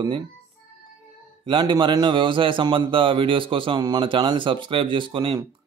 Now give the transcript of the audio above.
ఇలాంటి మరెన్నో వ్యవసాయ సంబంధిత వీడియోస్ కోసం మన ఛానల్ని సబ్స్క్రైబ్ చేసుకొని.